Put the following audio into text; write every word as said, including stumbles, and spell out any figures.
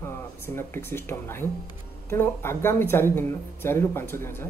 ସିନପ୍ଟିକ୍ system ନାହିଁ। ତେଣୁ ଆଗାମୀ ଚାରି ଦିନ, ଚାରିରୁ ପାଞ୍ଚ ଦିନ ଯାଏ।